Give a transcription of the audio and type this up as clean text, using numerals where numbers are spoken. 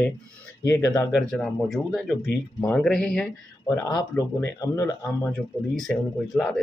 ये गदागर जनाब मौजूद हैं जो भीख मांग रहे हैं और आप लोगों ने अमन आमा जो पुलिस है उनको इतला दे।